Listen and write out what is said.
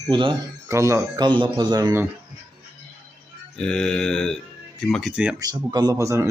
Bu da Galla Pazarı'nın bir maketini yapmışlar. Bu Galla Pazarı'nın.